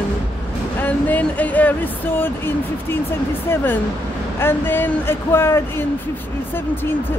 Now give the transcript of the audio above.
And then restored in 1577, and then acquired in 17.